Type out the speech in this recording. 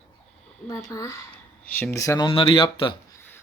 Baba. Şimdi sen onları yap da.